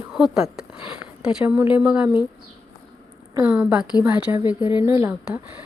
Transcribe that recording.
होतात. त्याच्यामुळे मग आम्ही बाकी भाज्या वगैरे न लावता.